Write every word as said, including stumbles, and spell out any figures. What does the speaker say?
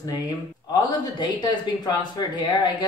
Name. All of the data is being transferred here, I guess.